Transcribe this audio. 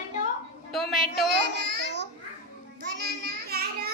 Tomato.